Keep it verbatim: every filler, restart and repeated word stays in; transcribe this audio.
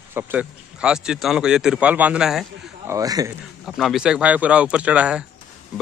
सबसे खास चीज़ तो हम लोग को ये तिरपाल बांधना है और अपना अभिषेक भाई पूरा ऊपर चढ़ा है।